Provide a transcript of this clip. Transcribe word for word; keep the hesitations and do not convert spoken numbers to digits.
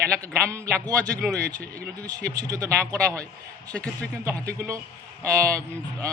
এলাকা গ্রাম লাগোয়া যেগুলো রয়েছে, এগুলো যদি সিএফসি যদি না করা হয়, সেক্ষেত্রে কিন্তু হাতিগুলো।